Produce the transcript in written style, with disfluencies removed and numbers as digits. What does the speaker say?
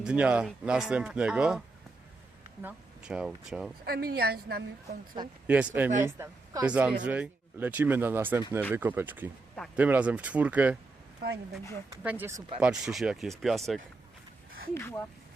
Dnia następnego. No. Ciao, ciao. Emilia jest z nami w końcu. Jest Emi, Jestem. W końcu jest Andrzej. Lecimy na następne wykopeczki. Tak. Tym razem w czwórkę. Fajnie będzie. Będzie super. Patrzcie się, jaki jest piasek. Igła.